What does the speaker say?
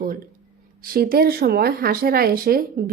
শীতের সময় হাঁসেরা এসে।